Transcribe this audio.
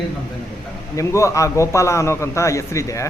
ನಮ್ಗೇನು ಗೊತ್ತಾಗಲ್ಲ. ನಿಮಗೂ ಆ ಗೋಪಾಲ ಅನ್ನೋಕಂತ ಹೆಸರಿದೆ.